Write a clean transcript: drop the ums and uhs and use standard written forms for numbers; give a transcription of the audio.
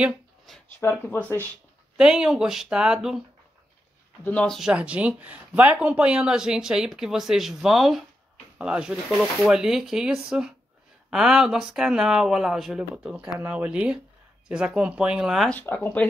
Espero que vocês tenham gostado do nosso jardim. Vai acompanhando a gente aí, porque vocês vão... Olha lá, a Júlia colocou ali, que isso? Ah, o nosso canal, olha lá, a Júlia botou no canal ali. Vocês acompanhem lá, acompanhem.